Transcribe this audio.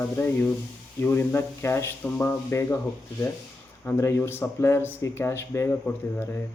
ಆದರೆ ಇವರಿಂದ ಕ್ಯಾಶ್ ತುಂಬ ಬೇಗ ಹೋಗ್ತಿದೆ. ಅಂದರೆ ಇವ್ರ ಸಪ್ಲೈಯರ್ಸ್ಗೆ ಕ್ಯಾಶ್ ಬೇಗ ಕೊಡ್ತಿದ್ದಾರೆ.